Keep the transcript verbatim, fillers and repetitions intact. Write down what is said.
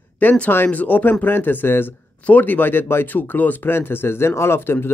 Then times open parenthesis four divided by two close parenthesis, then all of them to the